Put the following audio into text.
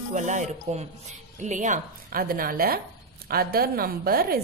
ஈக்குவலாக இருக்கும் இல்லையா? அதனால அதர் நம்பர்.